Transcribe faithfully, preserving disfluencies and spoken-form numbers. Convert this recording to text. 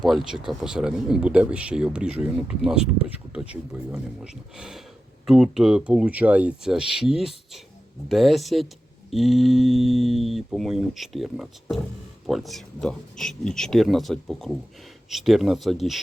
Пальчика посередині. Він буде вище і обріжу, ну тут наступочку точить, бо його не можна. Тут виходить шість, десять і, по-моєму, чотирнадцять пальців. Да. І чотирнадцять по кругу. чотирнадцять і.